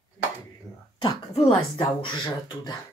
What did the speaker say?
Так, вылазь, да, уже оттуда.